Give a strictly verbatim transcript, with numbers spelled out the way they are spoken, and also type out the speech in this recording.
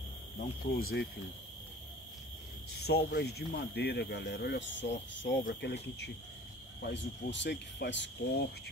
Dá um close aí, filho. Sobras de madeira, galera. Olha só, sobra, aquela que a gente faz, você que faz corte.